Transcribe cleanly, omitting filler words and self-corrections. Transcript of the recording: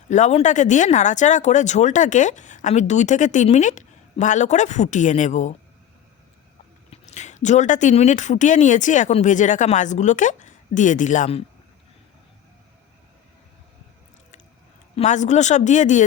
লবণটাকে দিয়ে নাড়াচাড়া করে ঝোলটাকে আমি 2 থেকে 3 মিনিট ভালো করে ফুটিয়ে নেব। ঝোলটা 3 মিনিট ফুটিয়ে নিয়েছি। এখন ভেজে রাখা মাছগুলোকে দিয়ে দিলাম। মাছগুলো সব দিয়ে।